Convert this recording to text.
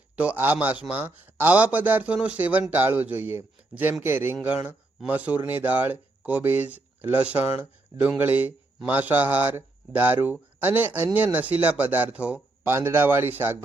તો આ માસમાં આવા પદાર્થોનું સેવન ટાળવું જોઈએ, જેમ કે રીંગણ, મસૂરની દાળ, કોબીજ, લસણ, ડુંગળી, માંસાહાર, દારૂ અને અન્ય નશીલા પદાર્થો, પાંદડાવાળી શાકભાજી.